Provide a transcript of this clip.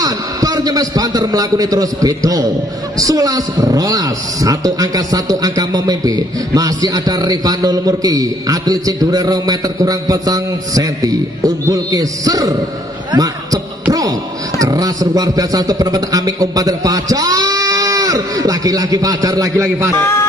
Bar nyemes banter melakukan terus beda 11-12, satu angka memimpin. Masih ada Rifanul Murki, atlet sing dhuwure 2 meter kurang 4 senti, umbul keser mak ceprot keras luar biasa untuk penempatan Aming umpan Fajar, lagi-lagi Fajar, lagi-lagi Fajar.